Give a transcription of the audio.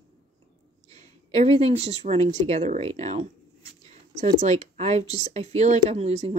Everything's just running together right now. So it's like, I feel like I'm losing